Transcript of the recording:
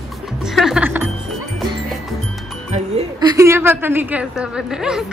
ये पता नहीं कैसा बने।